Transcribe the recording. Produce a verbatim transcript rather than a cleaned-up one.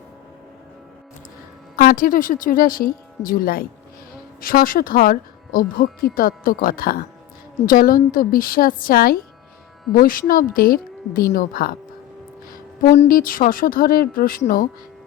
আঠেরোশো চুরাশি জুলাই। শশধর ও ভক্তিতত্ত্ব কথা। জ্বলন্ত বিশ্বাস চাই, বৈষ্ণবদের দীনভাব। পণ্ডিত শশধরের প্রশ্ন।